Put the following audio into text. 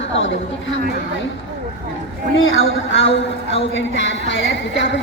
ต่อเดี๋ยวมันจะข้ามหมาย วันนี้เอาแกงจานไปแล้วเจ้าไป